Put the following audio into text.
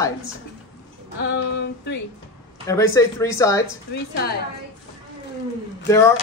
Three. Everybody say three sides. Three sides. There are